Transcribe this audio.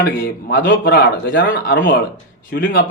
Madhav Parad, Gajanan Armal, Shivaling.